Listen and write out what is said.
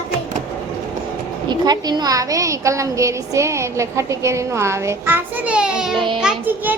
એ ખાટી નો આવે, એ કલમ કેરી છે એટલે ખાટી કેરી નો આવે. આ છે ને કાચી.